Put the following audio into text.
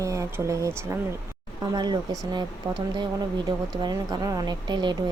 চলে গিয়েছিলাম আমার লোকেশনে। প্রথম থেকে কোনো ভিডিও করতে পারিনি, কারণ অনেকটাই লেট হয়ে।